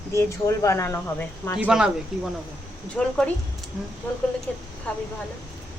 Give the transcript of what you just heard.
দিয়ে ঝোল বানানো হবে। কি বানাবে? কি বানাবে? ঝোল করি, ঝোল করলে খাবি ভালো।